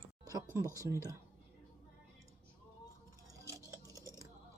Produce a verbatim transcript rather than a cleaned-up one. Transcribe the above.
팝콘 먹습니다.